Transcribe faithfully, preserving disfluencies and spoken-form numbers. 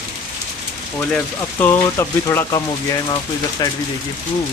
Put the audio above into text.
ओले अब तो तब भी थोड़ा कम हो गया है। मैं आपको इधर साइड भी देखिए।